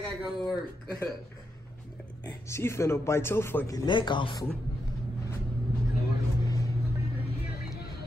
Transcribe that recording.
I gotta go to work. She finna bite your fucking neck off, fool.